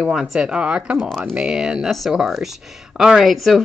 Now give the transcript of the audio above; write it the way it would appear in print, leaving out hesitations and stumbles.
wants it. Aw, come on, man. That's so harsh. All right, so